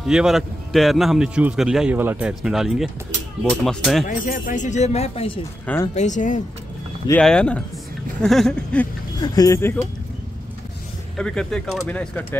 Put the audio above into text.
ये वाला टायर ना हमने चूज़ कर लिया, ये वाला टायर इसमें डालेंगे, बहुत मस्त है। पैसे जेब में है, पैसे। हाँ? पैसे हैं। ये आया ना। ये देखो, अभी करते हैं काम, अभी ना इसका।